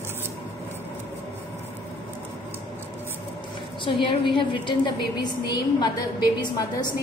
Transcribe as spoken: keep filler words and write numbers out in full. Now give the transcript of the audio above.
So here we have written the baby's name, mother, baby's mother's name.